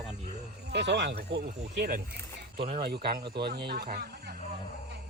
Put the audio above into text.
อันดีเลย แค่สองอันก็โอ้โหเครียดเลยตัวน้อยๆอยู่กลางเอาตัวใหญ่อยู่ข้าง